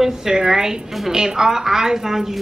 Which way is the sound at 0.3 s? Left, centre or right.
Right.